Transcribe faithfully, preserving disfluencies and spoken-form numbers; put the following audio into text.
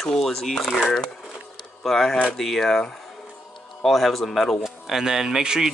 Tool is easier, but I had the, uh, all I have is a metal one. And then make sure you